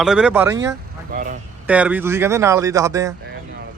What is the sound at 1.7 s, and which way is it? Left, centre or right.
A man's voice, centre.